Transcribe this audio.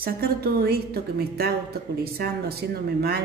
Sacar todo esto que me está obstaculizando, haciéndome mal.